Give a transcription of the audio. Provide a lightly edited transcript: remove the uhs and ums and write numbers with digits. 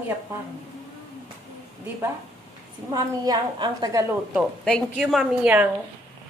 Yapang. Di ba? Si Mami Yang ang tagaluto. Thank you, Mami Yang.